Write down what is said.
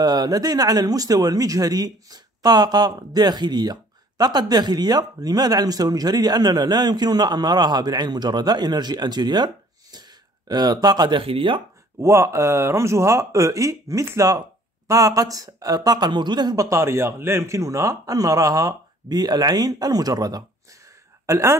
لدينا على المستوى المجهري طاقة داخلية. طاقة داخلية، لماذا على المستوى المجهري؟ لأننا لا يمكننا أن نراها بالعين المجردة، énergie intérieure، طاقة داخلية، ورمزها EI، مثل الطاقة الموجودة في البطارية، لا يمكننا أن نراها بالعين المجردة. الآن.